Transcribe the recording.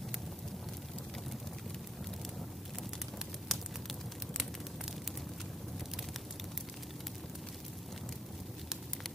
(no speech)